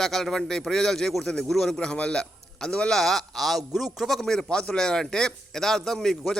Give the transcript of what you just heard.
రకాలైనటువంటి ప్రయోజనాలు చేకూరుతుంది గురువు అనుగ్రహం వల్ల. అందువల్ల ఆ గురువు కృపకు మీరు పాత్రులయ్యారంటే యథార్థం మీకు.